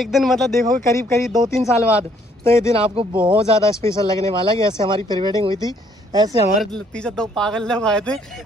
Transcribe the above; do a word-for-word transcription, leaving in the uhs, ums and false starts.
एक दिन मतलब देखोगे करीब करीब दो तीन साल बाद, तो ये दिन आपको बहुत ज़्यादा स्पेशल लगने वाला है कि ऐसे हमारी प्री वेडिंग हुई थी, ऐसे हमारे पीछे दो पागल लोग आए थे।